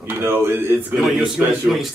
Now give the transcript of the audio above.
You know, it's going to be special.